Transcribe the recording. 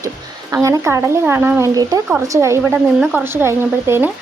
അങ്ങനെ കടൽ കാണാൻ വേണ്ടിയിട്ട് ഇവിടെ നിന്ന് കുറച്ച് കഴിഞ്ഞപ്പോഴത്തേന്.